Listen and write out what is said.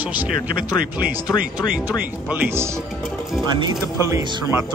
So scared. Give me three, please. Three, three, three. Police. I need the police for my